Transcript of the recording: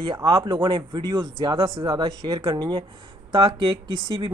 ये आप लोगों ने वीडियो ज़्यादा से ज़्यादा शेयर करनी है ताकि किसी भी।